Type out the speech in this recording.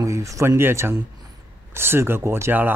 于分裂成四个国家了。